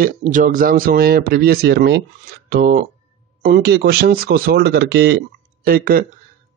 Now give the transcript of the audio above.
जो एग्ज़ाम्स हुए हैं प्रीवियस ईयर में, तो उनके क्वेश्चंस को सोल्व करके एक।